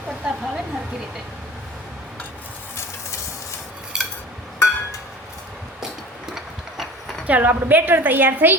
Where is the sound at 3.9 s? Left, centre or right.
Centre.